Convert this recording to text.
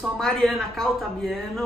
Sou a Mariana Caltabiano,